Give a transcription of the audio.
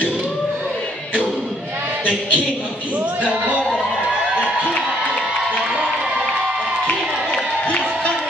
The King of Kings, the Lord of Lords, the King of Kings, the Lord of Lords, the King of Kings. He is coming.